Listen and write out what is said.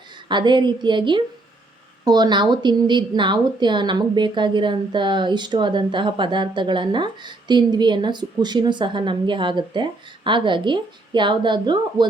ಅದೇ ರೀತಿಯಾಗಿ ನಾವು ತಿಂದಿದ್ದು, ನಾವು ನಮಗೆ ಬೇಕಾಗಿರೋಂಥ ಇಷ್ಟವಾದಂತಹ ಪದಾರ್ಥಗಳನ್ನು ತಿಂದ್ವಿ ಅನ್ನೋ ಖುಷಿನೂ ಸಹ ನಮಗೆ ಆಗುತ್ತೆ. ಹಾಗಾಗಿ ಯಾವುದಾದ್ರೂ.